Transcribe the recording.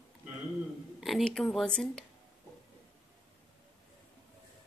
And Ekam wasn't.